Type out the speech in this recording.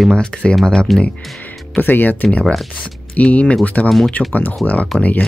Más que se llama Daphne, pues ella tenía Bratz y me gustaba mucho cuando jugaba con ella.